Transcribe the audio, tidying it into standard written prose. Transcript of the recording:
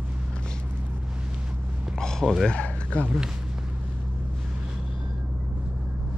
Joder, cabrón.